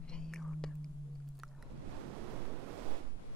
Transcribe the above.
Field.